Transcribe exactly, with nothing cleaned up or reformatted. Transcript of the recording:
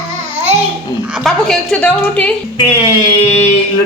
বাবুকে একটু দাও রুটি। এই।